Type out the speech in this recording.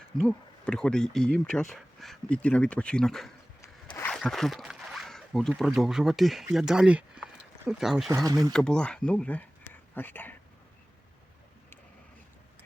Ну, приходить і їм час йти на відпочинок. Так що буду продовжувати я далі. Ну, та ось гарненька була. Ну вже, бачите.